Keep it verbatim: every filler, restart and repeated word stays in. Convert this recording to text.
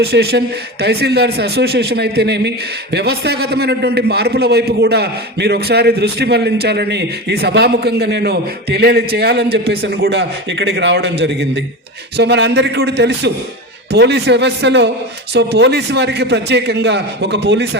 Association, tahsildars association అయితేనేమి, వ్యవస్థాగతమైనటువంటి మార్పుల వైపు కూడా మీరు ఒకసారి దృష్టి మళ్లించాలని ఈ సభాముఖంగా నేను తెలియజేయాలని చెప్పేసి అని కూడా ఇక్కడికి రావడం జరిగింది. సో మన అందరికీ కూడా తెలుసు, పోలీస్ వ్యవస్థలో, సో పోలీసు వారికి ప్రత్యేకంగా ఒక పోలీస్.